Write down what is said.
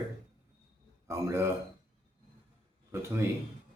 আমরা প্রথমেই